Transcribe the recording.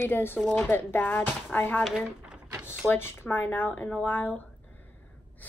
It is a little bit bad. I haven't switched mine out in a while.